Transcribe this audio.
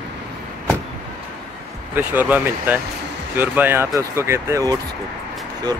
पे शोरबा मिलता है। शोरबा यहाँ पे उसको कहते हैं ओट्स को। शोरबा।